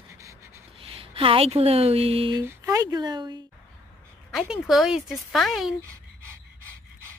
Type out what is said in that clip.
Hi, Chloe. Hi, Chloe. I think Chloe's just fine.